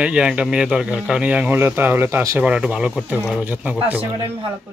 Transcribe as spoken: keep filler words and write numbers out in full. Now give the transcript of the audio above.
Young একটা মেয়ে দরকার, কারণ ইয়াং হলে তাহলে তার সেবাটা একটু ভালো করতে পারবে, যত্ন করতে পারবে। আমি ভালো।